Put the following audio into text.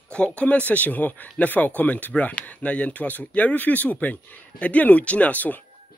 Kɔ comment section hɔ na fa wo comment bra na yɛntoa so. Yɛ refuse wo pɛn. Ɛdeɛ na ogyina so.